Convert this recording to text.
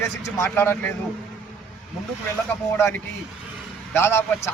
ఉద్దేశించి మాట్లాడట్లేదు. ముందుకు వెళ్ళకపోవడానికి దాదాపు.